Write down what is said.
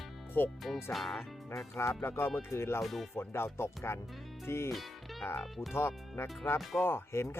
6 องศานะครับ แล้วก็เมื่อคืนเราดูฝนดาวตกกันที่ ภูทอกนะครับ ก็เห็น